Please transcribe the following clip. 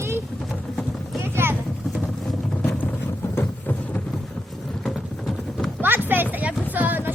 I jedziemy. Łatwe jest, jakby co.